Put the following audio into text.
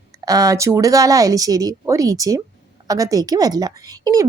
ചൂടുകാലമായാലും ശരി, ഒരു ഈച്ചയും അകത്തേക്ക് വരില്ല. ഇനി.